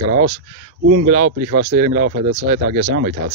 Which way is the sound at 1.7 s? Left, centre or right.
Centre.